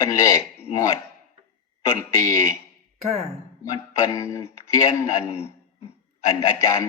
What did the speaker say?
เป็นเลขงวดต้นปี ค่ะ มันเพิ่นเขียนอันอาจารย์